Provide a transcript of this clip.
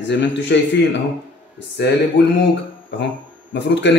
زي ما أنتم شايفين اهو، السالب والموجب اهو. المفروض كان.